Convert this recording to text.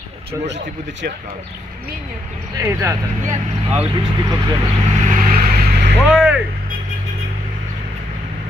Znači može ti bude ćerka. E, da. Ali bit će ti ipak žena. Oj!